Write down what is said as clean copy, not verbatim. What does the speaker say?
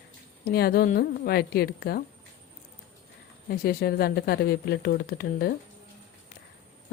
ഇനി അതൊന്ന് വഴറ്റിയെടുക്കുക. അതിനുശേഷം ഒരു തണ്ട് കറിവേപ്പില ഇട്ട് കൊടുത്തിട്ടുണ്ട്.